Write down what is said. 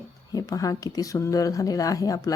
हे पहा किती सुंदर झालेला आहे आपला.